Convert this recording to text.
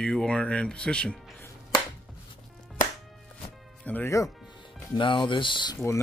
You are in position. And there you go. Now this will